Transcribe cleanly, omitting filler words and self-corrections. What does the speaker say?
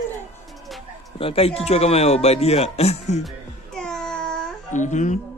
Unakaa kichwa kama ya Obadia.